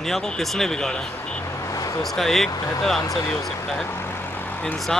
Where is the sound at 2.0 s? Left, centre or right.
Centre.